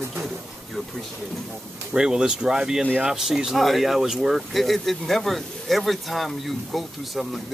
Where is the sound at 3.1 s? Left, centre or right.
Centre.